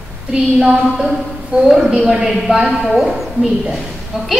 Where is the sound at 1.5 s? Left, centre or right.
Centre.